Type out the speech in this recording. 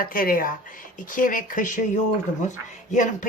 Tereyağı, 2 yemek kaşığı yoğurdumuz, yarım